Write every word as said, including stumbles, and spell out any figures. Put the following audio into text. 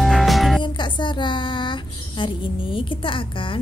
Lagi dengan Kak Sarah. Hari ini kita akan